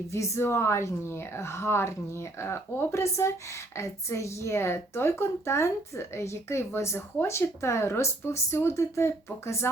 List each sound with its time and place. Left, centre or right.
0.1 s speech: left